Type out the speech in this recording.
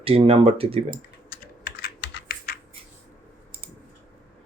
Tin নাম্বারটি দিবেন।